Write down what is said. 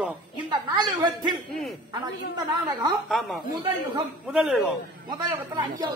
இந்த 4 யுகத்தில், ஆனால் இந்த நாடகம் முதல் யுகம். முதல் யுகம். முதல் யுகத்துல 5.